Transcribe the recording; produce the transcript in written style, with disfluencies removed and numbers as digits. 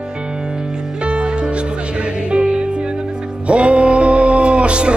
Στο χέρι. Ο